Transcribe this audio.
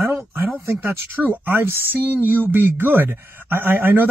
I don't think that's true. I've seen you be good. I know.